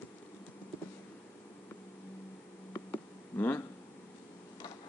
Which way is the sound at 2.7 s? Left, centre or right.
Left.